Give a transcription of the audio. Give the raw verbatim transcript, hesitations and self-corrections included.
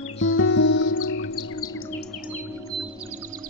(no speech)